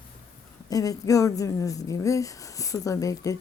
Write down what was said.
Evet, gördüğünüz gibi suda beklet.